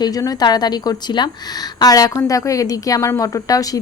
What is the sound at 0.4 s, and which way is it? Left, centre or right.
A woman's voice, left.